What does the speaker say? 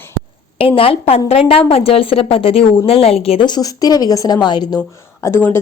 എന്നാൽ 12-ാം പഞ്ചവത്സര പദ്ധതി ഊന്നൽ നൽകിയത് സുസ്ഥിര വികസനമായിരുന്നു. അതുകൊണ്ട്